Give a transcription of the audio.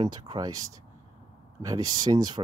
To Christ and had his sins